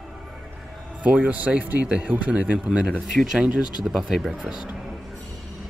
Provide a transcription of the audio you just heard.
For your safety, the Hilton have implemented a few changes to the buffet breakfast.